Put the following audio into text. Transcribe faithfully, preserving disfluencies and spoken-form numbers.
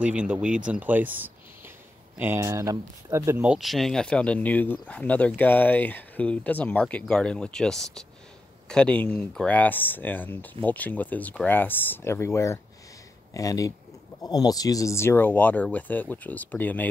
Leaving the weeds in place. And I'm, I've been mulching. I found a new, another guy who does a market garden with just cutting grass and mulching with his grass everywhere. And he almost uses zero water with it, which was pretty amazing.